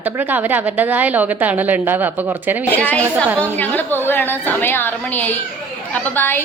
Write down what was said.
അപ്പോഴൊക്കെ അവർ അവരുടേതായ ലോകത്താണല്ലോ ഉണ്ടാവുക. അപ്പോൾ കുറച്ചു നേരം വിശേഷങ്ങളൊക്കെ പറഞ്ഞു. ഞങ്ങൾ പോവുകയാണ്. സമയം 6 മണിയായി. അപ്പൊ ബൈ.